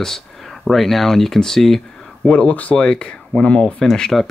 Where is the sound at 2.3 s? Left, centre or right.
Left.